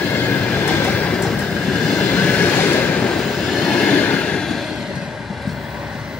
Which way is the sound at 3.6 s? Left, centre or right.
Centre.